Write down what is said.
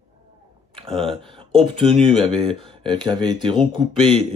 obtenu, qui avait été recoupé.